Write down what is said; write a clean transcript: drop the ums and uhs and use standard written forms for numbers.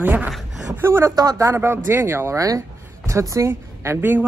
Yeah, who would have thought that about Daniel, right? Tootsie and being